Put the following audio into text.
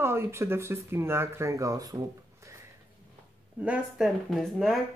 No i przede wszystkim na kręgosłup. Następny znak.